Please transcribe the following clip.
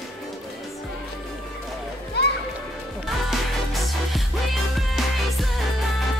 We embrace the light.